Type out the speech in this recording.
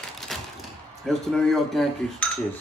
Here's the New York Yankees. Cheers.